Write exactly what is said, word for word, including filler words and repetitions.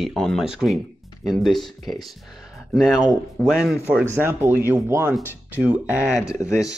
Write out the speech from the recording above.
On my screen in this case. Now, when, for example, you want to add this